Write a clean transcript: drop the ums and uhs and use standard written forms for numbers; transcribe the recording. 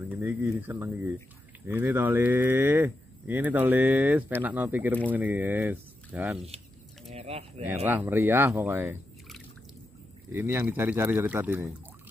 Ini iki seneng iki. Ini tole. Ini tolis, penak no pikirmu ini, guys. Dan merah, merah meriah pokoknya. Ini yang dicari-cari dari tadi nih.